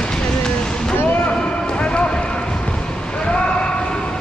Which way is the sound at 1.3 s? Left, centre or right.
Left.